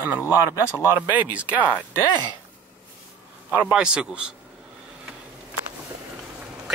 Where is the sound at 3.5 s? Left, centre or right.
Centre.